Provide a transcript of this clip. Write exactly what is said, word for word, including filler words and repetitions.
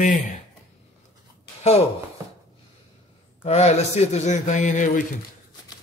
Man. Oh. All right, let's see if there's anything in here we can.